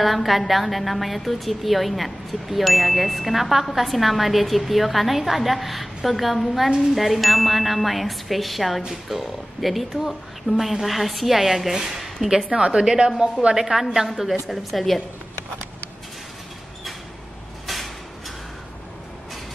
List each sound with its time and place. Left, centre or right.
0.0 s a woman's voice: centre
6.7 s a woman's voice: centre
7.0 s a woman's voice: centre
12.4 s a woman's voice: right
13.6 s a woman's voice: centre
17.6 s a sound: centre